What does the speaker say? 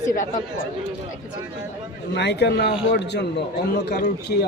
Wrap up করব। দেখা যাক কি হয়। নায়িকা না হওয়ার জন্য অন্য কারোর কি?